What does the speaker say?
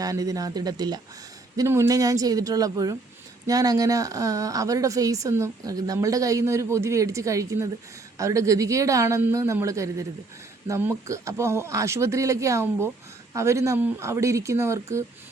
ഞാനിതിനകത്തിടത്തില്ല. ഇതിന് മുന്നേ ഞാൻ ചെയ്തിട്ടുള്ളപ്പോഴും ഞാനങ്ങനെ അവരുടെ ഫേസൊന്നും, നമ്മളുടെ കയ്യിൽ നിന്ന് ഒരു പൊതി മേടിച്ച് കഴിക്കുന്നത് അവരുടെ ഗതികേടാണെന്ന് നമ്മൾ കരുതരുത്. നമുക്ക് അപ്പോൾ ആശുപത്രിയിലൊക്കെ ആകുമ്പോൾ അവർ അവിടെ ഇരിക്കുന്നവർക്ക്.